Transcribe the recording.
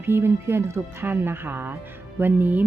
พี่เพื่อนๆทุกๆท่านนะคะ วันนี้